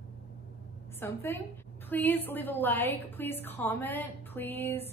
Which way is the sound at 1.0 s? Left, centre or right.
Centre.